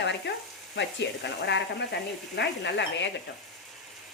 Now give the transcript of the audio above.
வரைக்கும் வச்சு எடுக்கணும். ஒரு அரை டம்ளர் தண்ணி ஊற்றிக்கலாம். இது நல்லா வேகட்டும்.